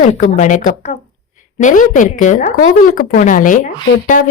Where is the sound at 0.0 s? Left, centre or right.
Left.